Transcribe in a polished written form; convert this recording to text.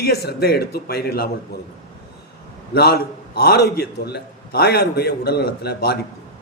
சிரத்தை எடுத்து பயனில்லாமல் போகிறது. 4, ஆரோக்கிய தொல்லை, தாயாருடைய உடல்நலத்தில் பாதிப்பு.